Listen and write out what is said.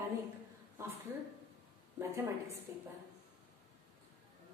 Panic after mathematics paper.